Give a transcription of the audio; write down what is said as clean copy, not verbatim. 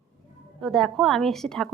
তো দেখো আমি এসেছি ঠাকুর।